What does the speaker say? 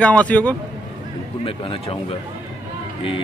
गाँव वासियों को? बिल्कुल मैं कहना चाहूँगा कि।